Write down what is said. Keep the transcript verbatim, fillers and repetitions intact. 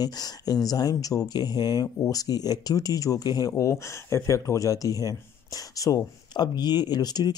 Enzyme जो कि है उसकी एक्टिविटी जो कि है वो इफ़ेक्ट हो जाती है। सो, अब ये एलोस्टेरिक।